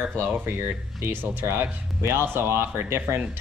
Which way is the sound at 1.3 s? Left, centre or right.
Right.